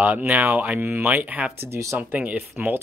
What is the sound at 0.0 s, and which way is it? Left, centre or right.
Speech, right.